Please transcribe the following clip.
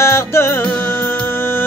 Jardin.